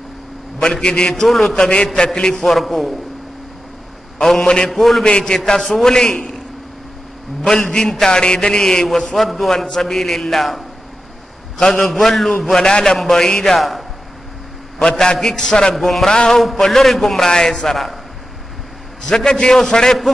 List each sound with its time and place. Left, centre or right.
0.6 s a man's voice: centre
1.2 s a man's voice: centre
2.0 s a man's voice: left
2.3 s a man's voice: centre
4.2 s a man's voice: centre
5.0 s a man's voice: centre
7.4 s a man's voice: centre
8.8 s a man's voice: centre
13.6 s a man's voice: centre
14.8 s a man's voice: centre
15.7 s a man's voice: centre
19.0 s a man's voice: centre